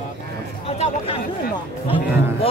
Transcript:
เอาเจ้าบ่ค้างคืนบ่